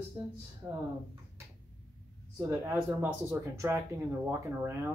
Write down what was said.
Resistance, so that as their muscles are contracting and they're walking around.